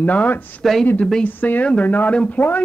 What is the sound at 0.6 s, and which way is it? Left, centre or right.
Speech, centre.